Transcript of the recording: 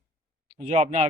જો આપના.